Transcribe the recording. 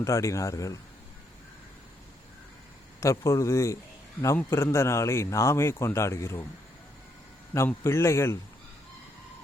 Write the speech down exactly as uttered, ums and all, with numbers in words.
கொண்டாடினார்கள். தற்பொழுது நம் பிறந்த நாளை நாமே கொண்டாடுகிறோம். நம் பிள்ளைகள்.